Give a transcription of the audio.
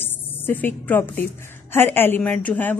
Specific properties. हर element जो है।